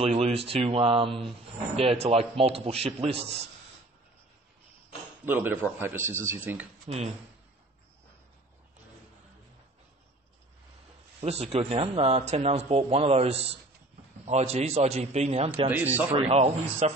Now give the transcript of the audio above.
Lose to like multiple ship lists. A little bit of rock, paper, scissors, you think? Well, this is good now. Ten Numb's bought one of those IGs, IGB now, down to 3 hull. He's suffering.